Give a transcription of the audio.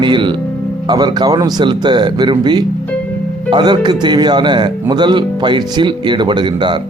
அவர் கவனம் செலுத்த விரும்பி அதற்கு தேவையான முதல் பயிற்சியில் ஈடுபடுகின்றார்.